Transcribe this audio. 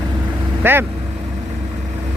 แต้ม